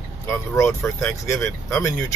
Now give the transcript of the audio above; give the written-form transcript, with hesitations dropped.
On the road for Thanksgiving. I'm in New